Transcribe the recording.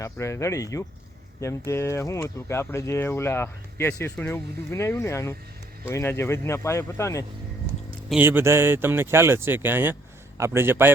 આપણે ચડી ગયું. કેમ કે શું હતું કે આપણે જે ઓલા કેસીસું ને એવું બધું બનાવ્યું ને આનું, તો એના જે વજના પાઇપ હતા ને એ બધા તમને ખ્યાલ જ છે કે અહીંયા આપણે જે પાઇપ.